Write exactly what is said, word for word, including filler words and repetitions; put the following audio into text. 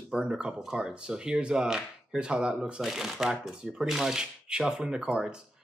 Burned a couple cards. So here's, uh, here's how that looks like in practice. You're pretty much shuffling the cards.